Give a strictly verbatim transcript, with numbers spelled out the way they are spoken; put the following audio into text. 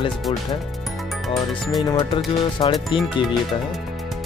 Volt है और इसमें इन्वर्टर जो है साढ़े तीन के वी ए का है।